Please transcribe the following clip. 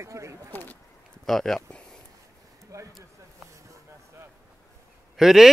Oh, yeah. Who did?